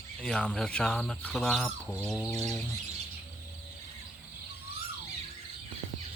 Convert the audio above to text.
ยามเช้าๆนะครับผม